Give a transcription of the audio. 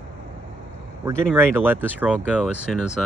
We're getting ready to let this girl go as soon as